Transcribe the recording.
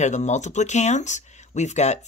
Are the multiplicands. We've got